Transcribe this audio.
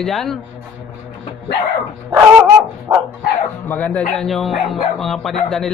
Dyan. Maganda dyan yung mga paninda nila.